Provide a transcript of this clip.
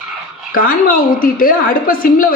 கான் மாவு ஊற்றிட்டு அடுப்பை சிம்மில்.